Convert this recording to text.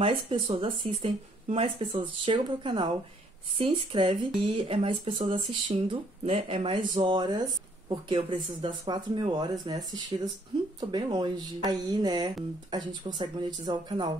Mais pessoas assistem, mais pessoas chegam pro canal, se inscreve e é mais pessoas assistindo, né? É mais horas, porque eu preciso das 4.000 horas, né, assistidas. Tô bem longe. Aí, né, a gente consegue monetizar o canal.